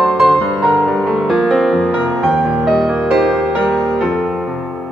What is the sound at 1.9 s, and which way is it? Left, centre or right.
Music, centre.